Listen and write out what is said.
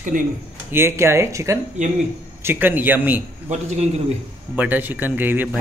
ये क्या है? Chicken yummy. Chicken yummy. Butter chicken gravy. Butter chicken gravy.